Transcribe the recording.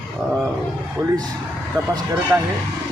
Police तपास करत आहे.